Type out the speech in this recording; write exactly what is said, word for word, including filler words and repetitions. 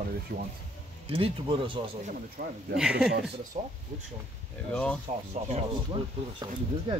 On it if you want. You need to put a sauce on it. I'm gonna try it. Yeah, put a sauce. Bit of salt? Which sauce? There you go. Sauce, sauce, sauce. Put, put a sauce. This guy.